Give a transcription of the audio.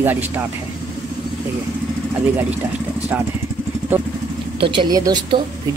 गाड़ी स्टार्ट है, देखिए अभी गाड़ी स्टार्ट है। तो चलिए दोस्तों।